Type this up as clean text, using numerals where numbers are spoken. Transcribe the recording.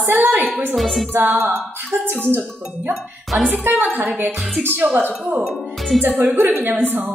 셀라를 입고 있어서 진짜 다 같이 웃은 적 있거든요. 아니 색깔만 다르게 다 섹시여가지고 진짜 걸그룹이냐면서.